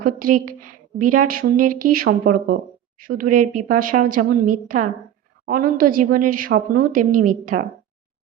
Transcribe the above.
নাক্ষত্রিক বিরাট শূন্যের কী সম্পর্ক? সুদূরের পিপাসাও যেমন মিথ্যা, অনন্ত জীবনের স্বপ্নও তেমনি মিথ্যা।